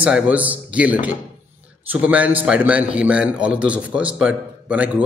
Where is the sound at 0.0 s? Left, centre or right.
Centre.